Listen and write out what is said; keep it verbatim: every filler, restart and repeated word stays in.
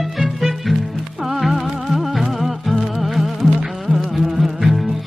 ああ。